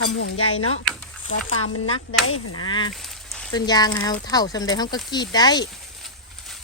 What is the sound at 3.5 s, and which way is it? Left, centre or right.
Speech, centre.